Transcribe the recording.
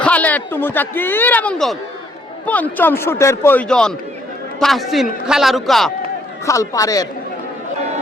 Khaled two Muzakir এবং গোল। পঞ্চম শুটের প্রয়োজন তাহসিন খালারুকা খালপাড়ের।